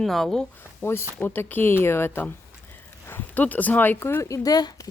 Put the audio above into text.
Ось отакий там. Тут з гайкою іде.